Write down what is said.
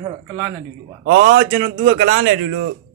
ကလားနဲ့တူလို့ပါ။ အော်ကျွန်တော်သူကကလားနဲ့တူလို့။